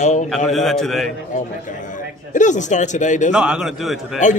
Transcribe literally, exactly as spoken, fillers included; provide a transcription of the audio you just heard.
I'm gonna do that today. Oh my god. It doesn't start today, does it? No, I'm gonna do it today. Oh, you